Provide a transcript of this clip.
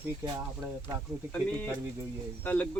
કે આપણે પ્રાકૃતિક ખેતી કરવી જોઈએ? લગભગ.